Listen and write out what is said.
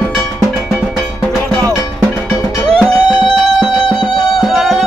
(no speech)